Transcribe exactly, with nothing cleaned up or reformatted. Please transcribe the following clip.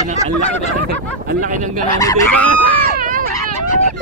Ang laki na, ang laki ng gano'n dito.